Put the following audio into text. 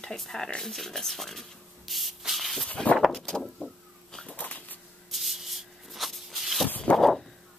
Type patterns in this one.